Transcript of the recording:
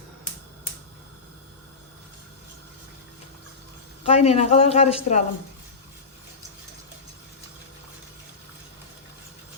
Kaynayana kadar karıştıralım.